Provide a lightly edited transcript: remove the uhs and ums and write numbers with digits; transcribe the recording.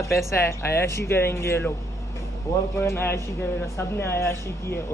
पैसा है, अयाशी करेंगे ये लोग, और कोई अयाशी करेगा, सब ने अयाशी की है।